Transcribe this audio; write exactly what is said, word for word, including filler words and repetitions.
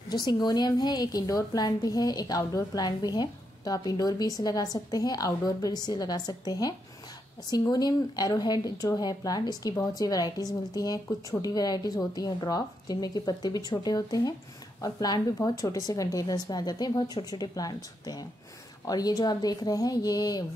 जो सिंगोनियम है एक इंडोर प्लांट भी है, एक आउटडोर प्लांट भी है। तो आप इंडोर भी इसे लगा सकते हैं, आउटडोर भी इसे लगा सकते हैं। सिंगोनियम एरोहेड जो है प्लांट, इसकी बहुत सी वैरायटीज़ मिलती हैं। कुछ छोटी वैरायटीज़ होती हैं ड्रॉफ, जिनमें कि पत्ते भी छोटे होते हैं और प्लांट भी बहुत छोटे से कंटेनर्स में आ जाते हैं, बहुत छोटे छोटे प्लांट्स होते हैं। और ये जो आप देख रहे हैं ये।